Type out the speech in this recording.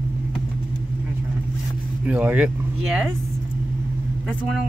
You like it? Yes. That's one of